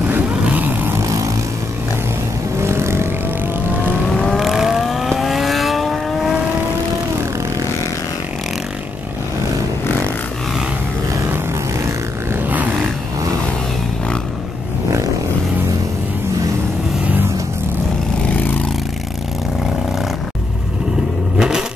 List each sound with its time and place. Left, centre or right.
0.1 s vehicle: right
1.0 s vehicle: right
2.6 s vehicle: right
4.4 s vehicle: centre
12.4 s a sound: right
17.0 s vehicle: right
21.4 s vehicle: centre